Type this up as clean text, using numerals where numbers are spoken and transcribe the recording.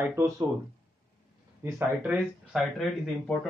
Cytosol. The citrate is important.